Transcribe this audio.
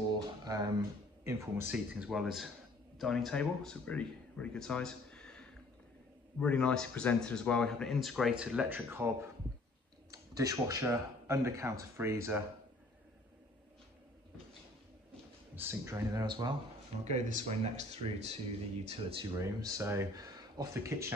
For informal seating as well as dining table, so really, really good size. Really nicely presented as well. We have an integrated electric hob, dishwasher, under counter freezer, sink drainer there as well. And I'll go this way next through to the utility room. So off the kitchen